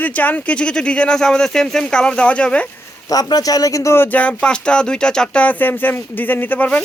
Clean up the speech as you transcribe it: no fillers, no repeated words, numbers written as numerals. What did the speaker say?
যদি চান, কিছু কিছু ডিজাইন আছে আমাদের same same colour দেওয়া যাবে। তো আপনারা চাইলে কিন্তু 5টা, 2টা, 4টা same same design নিতে পারবেন।